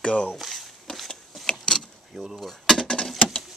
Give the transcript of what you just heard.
Go. Fuel door.